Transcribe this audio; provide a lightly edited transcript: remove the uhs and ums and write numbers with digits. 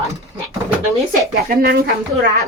เนี่ยตรงนี้เสร็จอยากก็นั่งทำธุระ